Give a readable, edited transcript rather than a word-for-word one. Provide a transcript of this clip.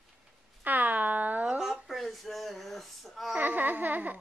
Oh. My princess. Oh.